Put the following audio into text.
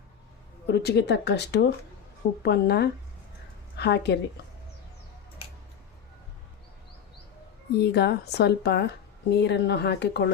ರುಚಿಗೆ ತಕ್ಕಷ್ಟು ಉಪ್ಪನ್ನು ಹಾಕಿರಿ. ಈಗ ಸ್ವಲ್ಪ ನೀರನ್ನು ಹಾಕಿಕೊಳ್ಳ.